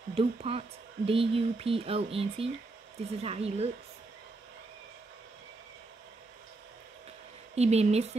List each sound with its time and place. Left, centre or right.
0.1 s speech: right
7.5 s speech: right